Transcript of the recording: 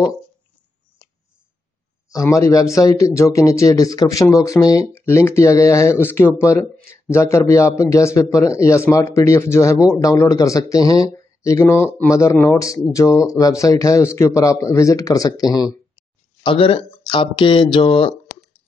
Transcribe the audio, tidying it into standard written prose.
हमारी वेबसाइट जो कि नीचे डिस्क्रिप्शन बॉक्स में लिंक दिया गया है उसके ऊपर जाकर भी आप गैस पेपर या स्मार्ट PDF जो है वो डाउनलोड कर सकते हैं। इग्नू मदर नोट्स जो वेबसाइट है उसके ऊपर आप विजिट कर सकते हैं। अगर आपके जो